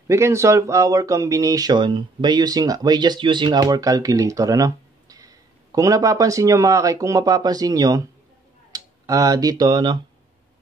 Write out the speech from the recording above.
We can solve our combination by just using our calculator, ano? Kung mapapansin nyo dito, no?